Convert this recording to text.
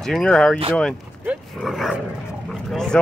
Junior, how are you doing? Good.